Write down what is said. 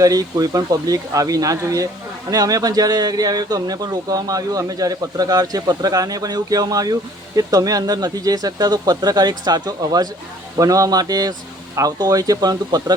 કરી કોઈ પણ પબ્લિક આવી ના જોઈએ. અને અમે પણ જ્યારે આગળ આવ્યા તો અમને પણ રોકવામાં આવ્યું. અમે જ્યારે પત્રકાર છે, પત્રકારને પણ એવું કહેવામાં આવ્યું કે તમે અંદર નથી જઈ શકતા. તો પત્રકાર એક સાચો અવાજ બનવા માટે આવતો હોય છે, પરંતુ પત્રકાર.